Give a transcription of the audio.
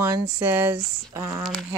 One says,